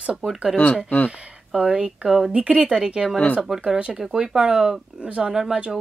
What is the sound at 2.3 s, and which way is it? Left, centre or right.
Speech, right.